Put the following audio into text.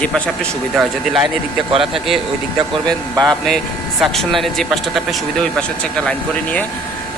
যে পাশে আপনার সুবিধা হয়, যদি লাইন এদিক দিয়ে করা থাকে ওই দিক দিয়ে করবেন, বা আপনি সাকশন লাইনের যে পাশটাতে আপনার সুবিধা ওই পাশে হচ্ছে একটা লাইন করে নিয়ে।